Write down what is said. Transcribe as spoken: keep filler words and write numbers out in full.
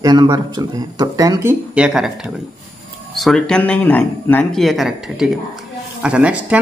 ए number option पे है। तो टेन की ए करेक्ट है भाई, सॉरी टेन नहीं नाइन, नाइन की ए करेक्ट है, ठीक है। अच्छा नेक्स्ट टेन।